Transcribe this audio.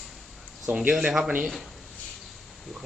ส่งเยอะเลยครับวันนี้